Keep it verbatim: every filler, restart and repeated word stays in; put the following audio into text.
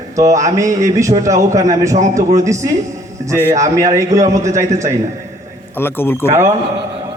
তো আমি এই বিষয়টা ওখানে আমি সমাপ্ত করে দিছি যে আমি আর এইগুলোর মধ্যে যাইতে চাই না। আল্লাহ কবুল করুন। কারণ।